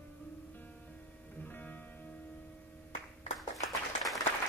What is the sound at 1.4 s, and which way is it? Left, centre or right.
Music, left.